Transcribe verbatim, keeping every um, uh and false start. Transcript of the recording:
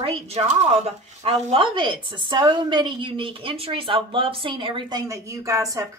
Great job. I love it. So many unique entries. I love seeing everything that you guys have